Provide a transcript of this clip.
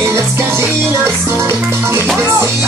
Las gallinas y decía.